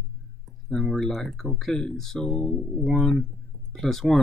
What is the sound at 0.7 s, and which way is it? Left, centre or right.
Speech, centre.